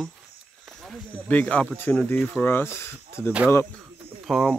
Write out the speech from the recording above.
A big opportunity for us to develop the palm